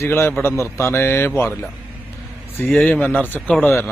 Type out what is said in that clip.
ഇവിടെ നിർത്താനേ പാടില്ല. CAയും NRC ഒക്കെ ഇവിടെ വരണം.